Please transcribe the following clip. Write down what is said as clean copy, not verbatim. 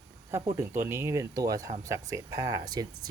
ถ้าพูดถึงตัวนี้เป็นตัวทำจากเศษผ้า